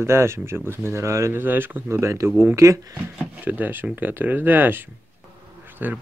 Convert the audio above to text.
10, čia bus mineralinis, aišku, nu bent jau bunki. Čia 10, 40. Štai ir.